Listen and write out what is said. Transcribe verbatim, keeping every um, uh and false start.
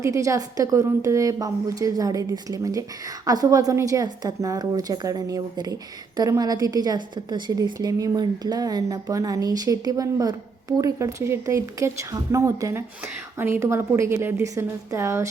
तिथे जास्त करून ते बांबूचे झाडे दिसले, म्हणजे आजूबाजूने जे असतात ना रोडच्या कडेने वगैरे, तर मला तिथे जास्त तसे दिसले. मी म्हटलं यांना पण. आणि शेती पण भरपूर इकडच्या शेती इतक्या छान होत्या ना, आणि तुम्हाला पुढे गेल्यावर दिसेनच त्या.